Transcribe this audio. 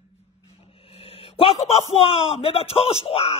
Kwaku Bɔfoɔ, mebɛtwe wo so a.